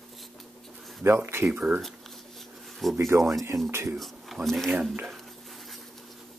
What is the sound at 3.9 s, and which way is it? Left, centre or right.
Speech, centre.